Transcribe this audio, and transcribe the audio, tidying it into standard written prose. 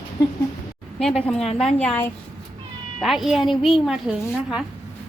แม่ไปทำงานบ้านยาย ตาเอียนี่วิ่งมาถึงนะคะ